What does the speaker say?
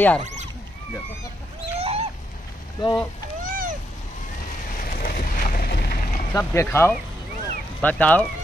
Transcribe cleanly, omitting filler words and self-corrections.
यार। तो सब दिखाओ, बताओ।